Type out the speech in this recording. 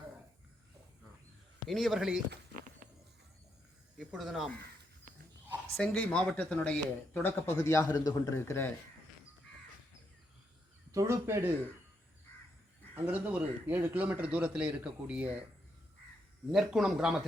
இனியவர்களே, இப்பொழுது நாம் செங்கை மாவட்டத்தினுடைய தொடக்க பகுதியாக இருந்து கொண்டிருக்கிற தொழுப்பேடு, அங்கிருந்து ஒரு 7 கிலோமீட்டர் தூரத்தில் இருக்கக்கூடிய நெற்குணம் கிராமத்தில்.